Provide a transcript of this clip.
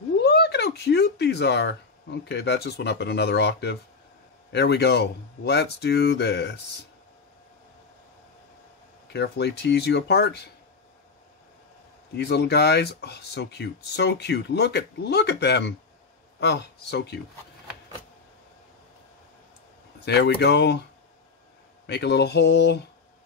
Look at how cute these are. Okay, that just went up in another octave. There we go. Let's do this. Carefully tease you apart. These little guys, oh, so cute, so cute. Look at them. Oh, so cute. There we go. Make a little hole.